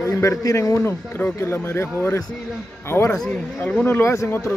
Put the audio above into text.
Invertir en uno, creo que la mayoría de jugadores ahora sí, algunos lo hacen, otros.